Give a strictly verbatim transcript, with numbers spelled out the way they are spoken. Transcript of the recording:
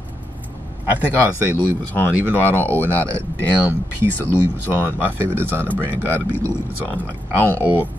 I think I'll say Louis Vuitton, even though I don't own not a damn piece of Louis Vuitton. My favorite designer brand gotta be Louis Vuitton. Like, I don't own.